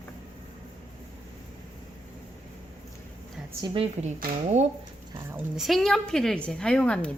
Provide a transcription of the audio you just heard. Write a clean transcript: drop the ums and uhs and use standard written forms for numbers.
자, 집을 그리고, 자, 오늘 색연필을 이제 사용합니다.